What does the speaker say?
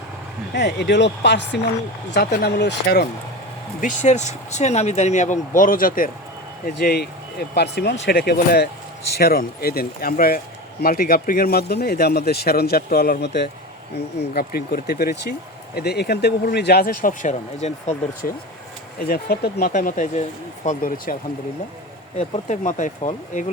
হ্যাঁ, এটা হলো পার্সিমন জাতের নাম হলো শেরন। বিশ্বের সবচেয়ে নামি দামি এবং বড় জাতের যে পার্সিমন সেটাকে বলে শেরন। এই দিন আমরা মাল্টি গ্রাফটিংয়ের মাধ্যমে এটা আমাদের শেরন জাতটা আল্লাহর মতে গ্রাফটিং করতে পেরেছি। এদের এখান থেকে উপরে যা আছে সব শেরন। এই যে ফল ধরছে, এই যে প্রত্যেক মাথায় মাথায় যে ফল ধরেছে আলহামদুলিল্লাহ, প্রত্যেক মাথায় ফল এগুলো।